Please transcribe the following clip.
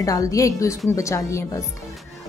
डाल दिया, 1-2 स्पून बचा लिए हैं बस।